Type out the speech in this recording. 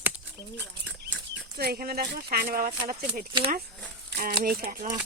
তো এখানে দেখো সায়নে বাবা ছাড়াচ্ছে ভেটকি মাছ, আর আমি এই কাতলা মাছ।